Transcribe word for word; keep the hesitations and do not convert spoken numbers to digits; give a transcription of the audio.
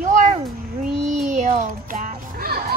You're real bad.